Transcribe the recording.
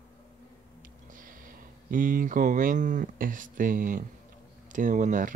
Y como ven, tiene buenas.